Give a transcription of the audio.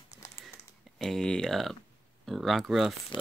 A Rockruff